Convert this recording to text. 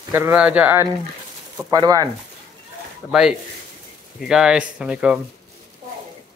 Kerajaan Perpaduan. Terbaik. Okay guys, Assalamualaikum.